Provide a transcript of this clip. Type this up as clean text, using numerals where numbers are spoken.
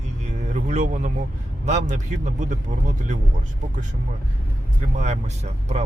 регульованому, нам необхідно буде повернути ліворуч. Поки що ми тримаємося.